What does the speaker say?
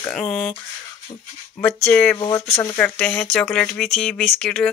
बच्चे बहुत पसंद करते हैं। चॉकलेट भी थी, बिस्किट।